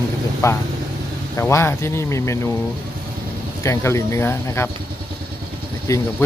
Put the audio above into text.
ก๋วยเตี๋ยวปลา แต่ว่าที่นี่มีเมนู แกงกะหรี่เนื้อนะครับ กินกับก๋วย